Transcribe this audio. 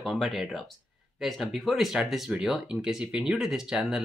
Kombat airdrops. Guys, now before we start this video, in case if you're new to this channel,